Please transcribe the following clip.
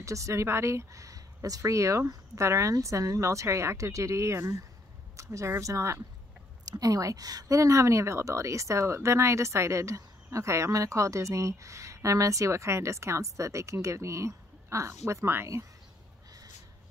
Just anybody. It's for you, veterans and military active duty and reserves and all that. Anyway, they didn't have any availability. So then I decided, okay, I'm going to call Disney and I'm going to see what kind of discounts that they can give me with my